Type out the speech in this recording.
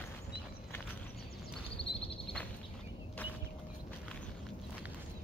(no speech)